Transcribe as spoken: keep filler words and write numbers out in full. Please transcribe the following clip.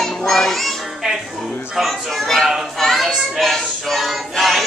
White. And who comes around on a special night?